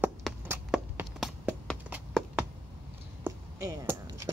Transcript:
And